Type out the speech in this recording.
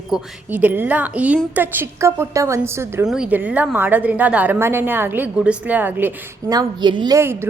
ಇದೆಲ್ಲ ಇಂಥ ಚಿಕ್ಕ ಪುಟ್ಟ ಅನ್ಸಿದ್ರೂ ಇದೆಲ್ಲ ಮಾಡೋದ್ರಿಂದ ಅದು ಅರಮನೆಯೇ ಆಗಲಿ, ಗುಡಿಸಲೇ ಆಗಲಿ, ನಾವು ಎಲ್ಲೇ ಇದ್ದರೂ.